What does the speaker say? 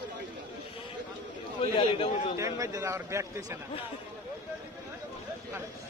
ট্যাং বাইতে আবার ব্যাগ তুইছে না।